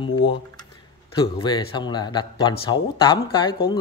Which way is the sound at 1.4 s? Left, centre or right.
Centre.